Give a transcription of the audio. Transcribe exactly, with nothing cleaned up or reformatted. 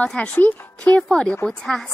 آتشی که فارغ.